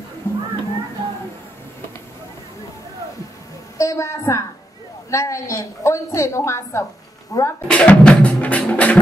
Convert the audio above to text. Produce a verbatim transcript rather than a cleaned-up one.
Ebaasa nara nyen ontie no ho asɛm. Robert.